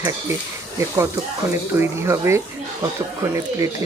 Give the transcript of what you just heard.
থাকে যে কতক্ষণে তৈরি হবে, কতক্ষণে প্লেটে।